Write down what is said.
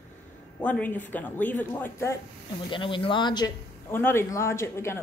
Wondering if we're going to leave it like that and we're going to enlarge it, or not enlarge it, we're going to